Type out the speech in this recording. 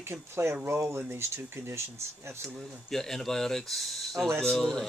It can play a role in these two conditions, absolutely. Yeah, antibiotics as well. Absolutely.